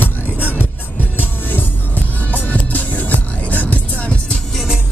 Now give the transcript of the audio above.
But not relying on the clear guy, 'cause time is ticking and.